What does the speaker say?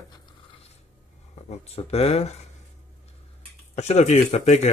That one to there. I should have used a bigger